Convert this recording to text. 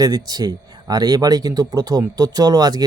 দিচ্ছে। আর এবারেই কিন্তু প্রথম। তো চলো আজকে।